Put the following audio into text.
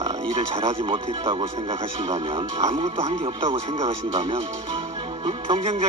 일을 잘하지 못했다고 생각하신다면, 아무것도 한 게 없다고 생각하신다면 경쟁자.